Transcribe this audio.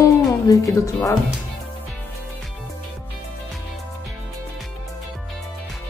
Vamos ver aqui do outro lado.